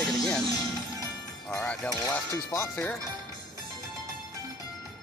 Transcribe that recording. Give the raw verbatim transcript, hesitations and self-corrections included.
Take it again. All right, down to the last two spots here.